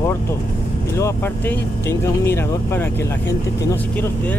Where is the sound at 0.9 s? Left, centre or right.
Centre.